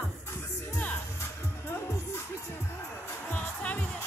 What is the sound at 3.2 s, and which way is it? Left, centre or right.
Music, centre.